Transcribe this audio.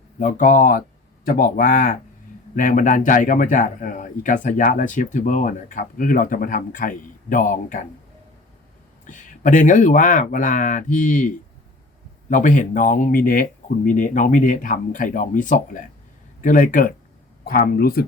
แล้วก็จะบอกว่า แรงบันดาลใจก็มาจากอิกาซายะและ Chef's Table นะครับ ก็คือเราจะมาทำไข่ดองกัน ประเด็นก็คือว่าเวลาที่ เราไปเห็นน้องมิเนะคุณมิเนะน้องมิเนะทำไข่ดองมิโซะแหละ ก็เลยเกิดความรู้สึก